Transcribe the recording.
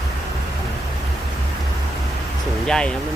สูงใหญ่นะ